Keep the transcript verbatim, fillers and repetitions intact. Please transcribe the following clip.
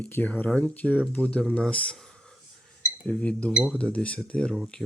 Які гарантія буде в нас від двох до десяти років.